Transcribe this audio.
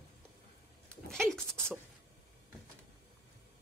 بحال الكسكسو.